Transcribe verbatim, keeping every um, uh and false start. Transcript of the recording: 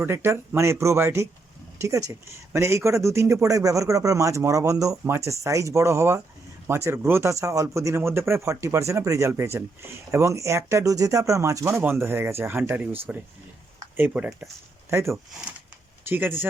Protector মানে probiotic, ঠিক আছে? মানে এই কটা দু তিনটে প্রোডাক্ট ব্যবহার করে আপনার মাছ মরা বন্ধ, মাছের সাইজ বড় হওয়া, মাছের গ্রোথ আসা, অল্প দিনের মধ্যে প্রায় ফর্টি পার্সেন্ট আপনি রেজাল্ট পেয়েছেন এবং একটা ডোজেতে আপনার মাছ মারা বন্ধ হয়ে গেছে হান্টার ইউজ করে এই প্রোডাক্টটা, তাই তো? ঠিক আছে স্যার।